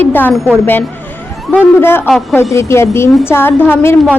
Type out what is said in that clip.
দান করবেন। বন্ধুরা, অক্ষয় তৃতীয়ার দিন চার ধামের।